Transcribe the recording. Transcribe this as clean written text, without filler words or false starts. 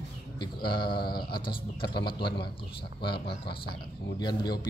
Atas berkat rahmat Tuhan Maha Kuasa. Kemudian beliau.